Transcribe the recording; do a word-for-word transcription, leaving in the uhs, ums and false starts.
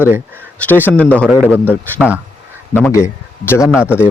ಆದರೆ ಸ್ಟೇಷನ್ನಿಂದ ಹೊರಗಡೆ ಬಂದ ತಕ್ಷಣ ನಮಗೆ ಜಗನ್ನಾಥ ದೇವ.